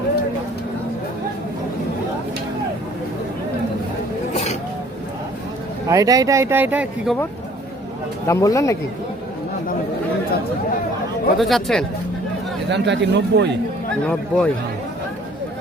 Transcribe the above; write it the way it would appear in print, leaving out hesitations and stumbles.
আর এটা এটা এটা এটা কি খবর? দাম বললেন নাকি? কত চাচ্ছেন? দাম চাচ্ছি 90। 90।